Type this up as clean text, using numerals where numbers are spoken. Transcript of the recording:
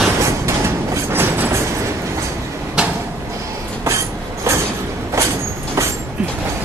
(no speech)